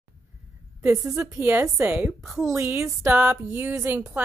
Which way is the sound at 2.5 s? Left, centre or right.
Right.